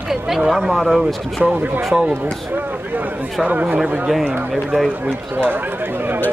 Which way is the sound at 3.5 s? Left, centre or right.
Right.